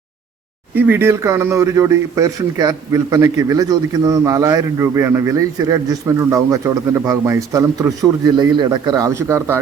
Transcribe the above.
ഈ വീഡിയോയിൽ കാണുന്ന ഒരു ജോഡി പേർഷ്യൻ ക്യാറ്റ് വിൽപ്പനയ്ക്ക്. വില ചോദിക്കുന്നത് 4000 രൂപയാണ്. വിലയിൽ ചെറിയ അഡ്ജസ്റ്റ്മെന്റ് ഉണ്ടാവും കച്ചവടത്തിന്റെ ഭാഗമായി. സ്ഥലം തൃശ്ശൂർ ജില്ലയിൽ എടക്കര. ആവശ്യക്കാർ താഴെ.